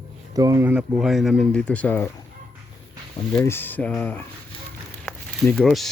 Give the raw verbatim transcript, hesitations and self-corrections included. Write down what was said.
Ito ang hanap buhay namin dito sa ano guys, sa Negros.